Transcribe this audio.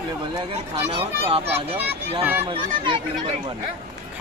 अगर खाना हो तो आप आ जाओ, जामा मस्जिद गेट नंबर 1।